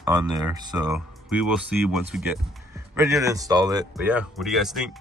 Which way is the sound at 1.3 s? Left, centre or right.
Left.